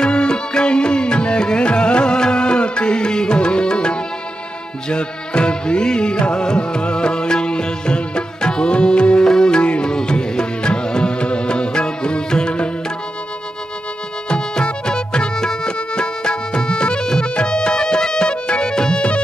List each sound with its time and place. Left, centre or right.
0.0 s music: left
14.3 s music: left